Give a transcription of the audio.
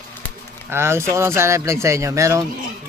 Gusto ko lang sana i-flex sa inyo. Merong